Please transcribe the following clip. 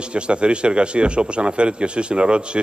Και σταθερής εργασίας, όπως αναφέρετε και εσείς στην ερώτησή.